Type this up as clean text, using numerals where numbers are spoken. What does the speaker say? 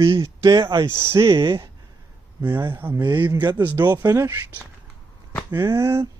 Dare I say, I may even get this door finished. Yeah.